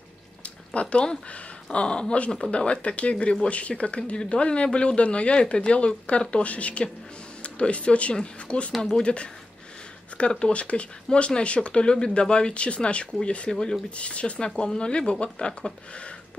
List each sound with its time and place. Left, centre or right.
0.7 s speech: left
10.3 s speech: left
13.5 s speech: centre
13.9 s speech: left